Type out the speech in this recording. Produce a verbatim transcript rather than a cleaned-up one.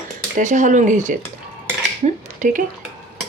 ते असे हलवून घ्यायचे. ठीक आहे.